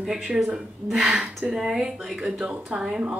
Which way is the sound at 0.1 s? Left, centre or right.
Centre.